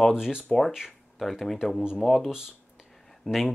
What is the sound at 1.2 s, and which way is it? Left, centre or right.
Speech, centre.